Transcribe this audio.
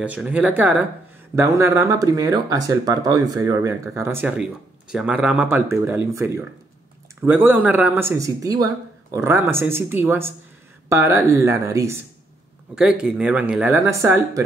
De la cara, da una rama primero hacia el párpado inferior, vean que agarra hacia arriba, se llama rama palpebral inferior. Luego da una rama sensitiva o ramas sensitivas para la nariz, ¿ok? Que inervan el ala nasal, pero